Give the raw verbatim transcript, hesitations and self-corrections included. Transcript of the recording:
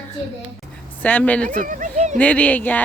Sen beni tut. Nereye gel?